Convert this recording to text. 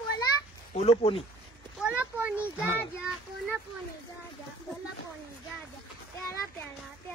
पोलो pony. पोलो pony जा जा, पोलो pony जा जा, पोलो पोनी जा जा, प्यारा प्यारा.